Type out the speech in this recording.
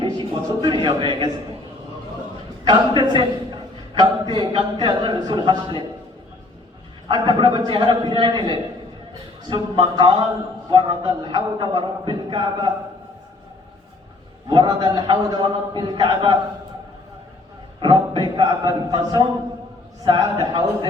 বেশি পছন্দনীয় হয়ে গেছে। কাঁদতেছেন, কাঁদতে কাঁদতে আল্লাহ রসুল হাসলেন আর তারপর আবার চেহারা ফিরায় নিলেন। সুম্মা কাল ওয়ারাদাল হাউদা ওয়া রাব্বিল কাবা, ওয়ারাদাল হাউদা ওয়া রাব্বিল কাবা, রব্বে কাবার কসম, সাদ হাউজে।